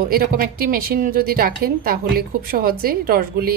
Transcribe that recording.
এরকম একটি মেশিন যদি রাখেন তাহলে খুব সহজেই রসগুলি